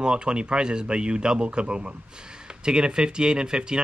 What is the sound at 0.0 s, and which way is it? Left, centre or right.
Speech, right.